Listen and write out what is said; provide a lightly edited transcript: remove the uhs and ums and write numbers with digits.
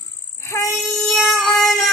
حي على.